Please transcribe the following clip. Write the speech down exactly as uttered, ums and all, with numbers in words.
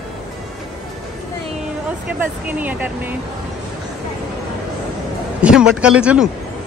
नहीं, उसके बस की नहीं है करने। ये मटका ले चलूं?